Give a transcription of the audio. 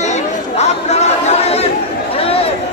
আপনারা জানেন যে।